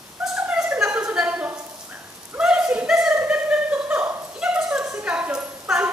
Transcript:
Πώς το πήρες πριν αυτό τον αριθμό; Μάλιστα, 4008. Για προσπάθησε κάποιον. Πάλι.